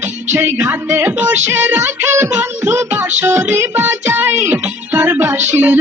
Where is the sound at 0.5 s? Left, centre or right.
Right.